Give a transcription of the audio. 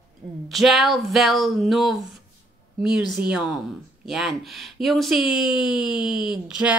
Gilles Villeneuve Museum. Yan. Yung si